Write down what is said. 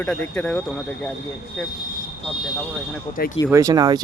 এটা দেখতে থাকো, তোমাদেরকে আজকে স্টেপ সব দেখাবো এখানে কোথায় কি হয়েছে না হয়েছে।